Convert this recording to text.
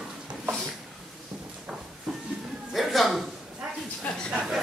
Velkommen. Tak.